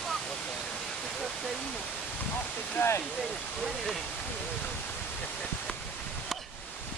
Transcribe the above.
Forza uno. Dai.